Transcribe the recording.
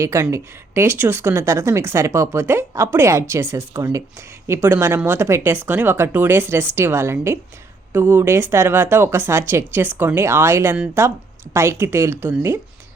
వేయకండి. టేస్ట్ చూసుకున్న తర్వాత మీకు సరిపోకపోతే అప్పుడు యాడ్ చేసేసుకోండి. ఇప్పుడు మనం మూత పెట్టేసుకొని ఒక 2 డేస్ రెస్ట్ ఇవ్వాలండి. 2 డేస్ తర్వాత ఒకసారి చెక్ చేసుకోండి. ఆయిల్ అంతా పైకి తేలుతుంది.